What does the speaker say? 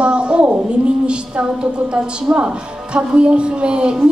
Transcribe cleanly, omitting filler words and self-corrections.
を耳にした男たちはかぐや姫に。